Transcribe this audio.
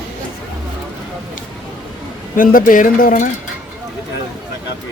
ഇതെന്താ പേരെന്താ പറയണേ?